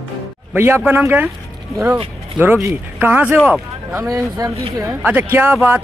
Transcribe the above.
भैया आपका नाम क्या है? ध्रुव। ध्रुव जी, कहाँ से हो आप? हम यहीं सेमरी से हैं। अच्छा, क्या बात।